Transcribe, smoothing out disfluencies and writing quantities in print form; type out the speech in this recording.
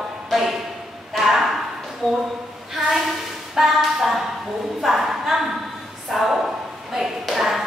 7, 8, 1, 2, 3 và 4 và 5, 6, 7 và.